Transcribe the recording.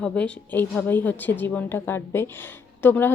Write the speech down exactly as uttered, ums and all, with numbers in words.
হবে, এইভাবেই হচ্ছে জীবনটা কাটবে। তোমরা।